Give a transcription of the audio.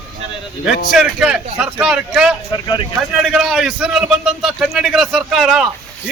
ಎಚ್ಚರಿಕೆ ಸರ್ಕಾರಕ್ಕೆ, ಕನ್ನಡಿಗರ ಹೆಸರಿನಲ್ಲಿ ಬಂದಂತ ಕನ್ನಡಿಗರ ಸರ್ಕಾರ.